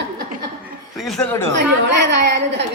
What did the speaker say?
Reels ഒക്കെ ഇടുവോ? ഏതായാലും.